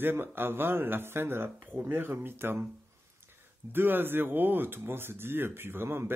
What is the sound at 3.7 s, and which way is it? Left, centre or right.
Speech, right.